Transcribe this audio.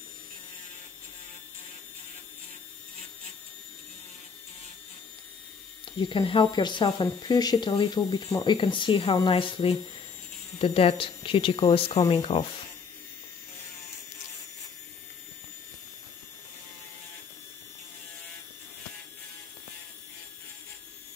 You can help yourself and push it a little bit more. You can see how nicely the dead cuticle is coming off.